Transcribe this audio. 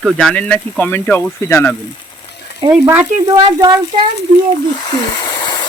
কেউ জানেন নাকি কমেন্টে অবশ্যই জানাবেন। এই বাটি ধোয়া জলটা দিয়ে দিচ্ছি।